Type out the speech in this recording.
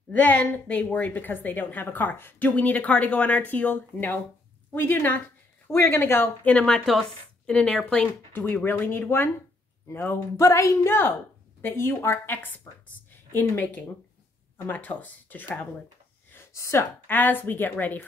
Then they worry because they don't have a car. Do we need a car to go on our tiyul? No, we do not. We're going to go in a matos, in an airplane. Do we really need one? No, but I know that you are experts in making a matos to travel in. So as we get ready